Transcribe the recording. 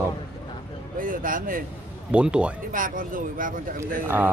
Bây giờ 8 này. 4 tuổi. Ba con rồi, ba con chạy.